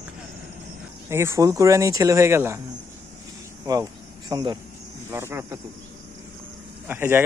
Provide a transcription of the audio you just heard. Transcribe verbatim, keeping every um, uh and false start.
নাকি ফুল কুড়ানি ছেলে হয়ে গেলা? ওয়াও, সুন্দর। জায়গা।